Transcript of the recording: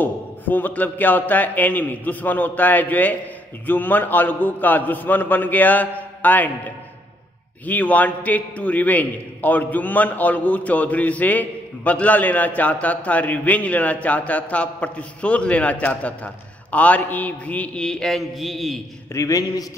फो मतलब क्या होता है? एनिमी, दुश्मन होता है। जो है जुम्मन अलगू का दुश्मन बन गया। And he wanted to revenge, और जुम्मन अलगू चौधरी से बदला लेना चाहता था, रिवेंज लेना चाहता था, प्रतिशोध लेना चाहता था। REVENGE, revenge means।